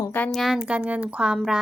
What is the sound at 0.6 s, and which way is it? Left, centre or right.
Speech, right.